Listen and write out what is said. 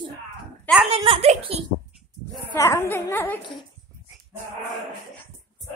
Found another key. Found another key.